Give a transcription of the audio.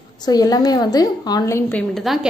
So எல்லாமே வந்து online payment தான்.